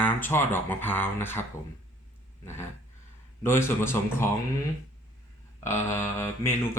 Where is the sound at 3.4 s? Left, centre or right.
Centre.